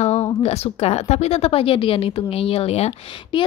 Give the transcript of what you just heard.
Nggak suka, tapi tetap aja Dian itu ngeyel ya. Dia.